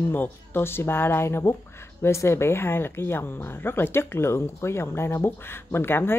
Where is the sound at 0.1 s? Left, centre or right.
Left.